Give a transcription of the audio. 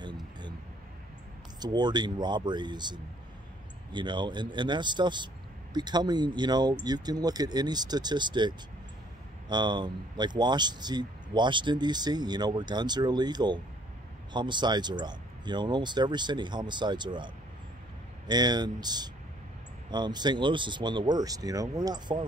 and thwarting robberies, and, you know, and that stuff's becoming, you know, you can look at any statistic, like Washington, D.C., you know, where guns are illegal, homicides are up. You know, in almost every city, homicides are up. And St. Louis is one of the worst, you know, we're not far.